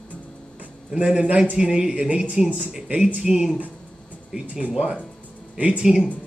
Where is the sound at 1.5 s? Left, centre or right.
Right.